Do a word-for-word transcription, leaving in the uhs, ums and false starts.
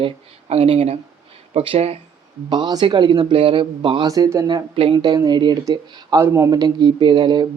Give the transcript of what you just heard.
അങ്ങനെ ഇങ്ങനെ. പക്ഷേ ബാഴ്സയിൽ കളിക്കുന്ന പ്ലെയർ ബാഴ്സയിൽ തന്നെ പ്ലേയിങ് ടൈം നേടിയെടുത്ത് ആ ഒരു മൊമെൻറ്റം കീപ്പ് ചെയ്താൽ.